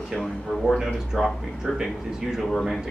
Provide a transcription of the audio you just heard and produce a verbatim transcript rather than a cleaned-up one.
Killing, reward notice dropping, dripping with his usual romantic.